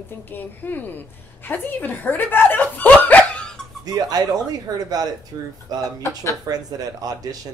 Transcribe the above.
Thinking, has he even heard about it before? I'd only heard about it through mutual friends that had auditioned.